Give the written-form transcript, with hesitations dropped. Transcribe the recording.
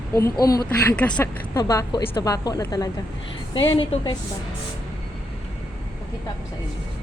Um-um mo talaga sa tabako is tabako na talaga. Kaya nito guys ba? Pakita ko sa inyo.